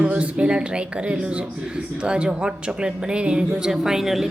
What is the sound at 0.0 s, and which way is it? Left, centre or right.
A woman's voice, centre.